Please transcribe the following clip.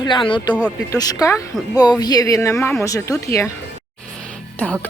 Гляну того петушка, бо в Єві нема, може, тут є. Так,